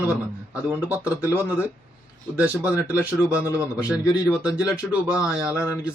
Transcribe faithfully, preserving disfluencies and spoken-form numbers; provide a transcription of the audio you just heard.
പറഞ്ഞത്. അതുകൊണ്ട് പത്രത്തിൽ വന്നത് ഉദ്ദേശം പതിനെട്ട് ലക്ഷം രൂപ എന്നുള്ളത് വന്നു. പക്ഷെ എനിക്കൊരു ഇരുപത്തഞ്ച് ലക്ഷം രൂപ ആയാലാണ് എനിക്ക്.